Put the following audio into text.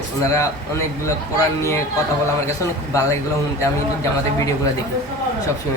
ওনারা অনেকগুলো কোরআন নিয়ে কথা বলে, আমার কাছে অনেক খুব ভালো লাগে এগুলো শুনতে। আমি কিন্তু জামাতের ভিডিওগুলো দেখি সবসময়।